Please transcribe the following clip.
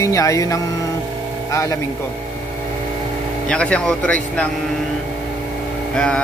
Niya, yun ang aalamin ko. Yan kasi ang authorized ng